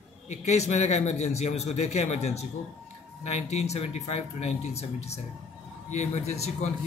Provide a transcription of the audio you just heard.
21 महीने का इमरजेंसी, हम इसको देखें इमरजेंसी को 1975 टू 1977। ये इमरजेंसी कौन किया?